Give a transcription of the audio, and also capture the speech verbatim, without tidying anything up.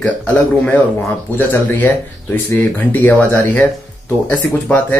अलग रूम है और वहाँ पूजा चल रही है, तो इसलिए घंटी की आवाज आ रही है। तो ऐसी कुछ बात है।